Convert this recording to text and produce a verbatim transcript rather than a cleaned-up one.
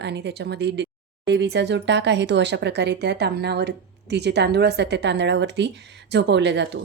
आणि त्याच्यामध्ये देवीचा जो टाक आहे तो अशा प्रकारे त्या तामणावरती जे तांदूळ असतात त्या तांदळावरती झोपवला जातो.